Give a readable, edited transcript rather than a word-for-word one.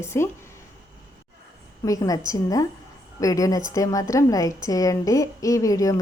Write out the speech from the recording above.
మీకు నచ్చిందా? వీడియో నచ్చితే మాత్రం లైక్ చేయండి. ఈ వీడియో.